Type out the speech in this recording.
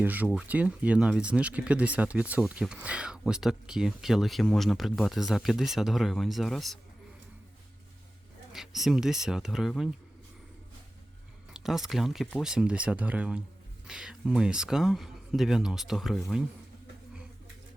Жовті, є навіть знижки 50%. Ось такі келихи можна придбати за 50 гривень зараз. 70 гривень. Та склянки по 70 гривень. Миска 90 гривень.